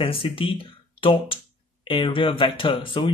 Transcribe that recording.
Density dot area vector. So